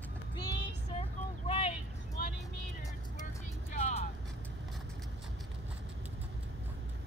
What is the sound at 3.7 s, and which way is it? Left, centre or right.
Music, left.